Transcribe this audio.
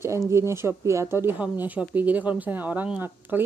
engine-nya Shopee atau di home-nya Shopee. Jadi kalau misalnya orang ngeklik